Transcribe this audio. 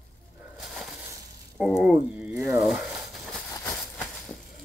Oh yeah.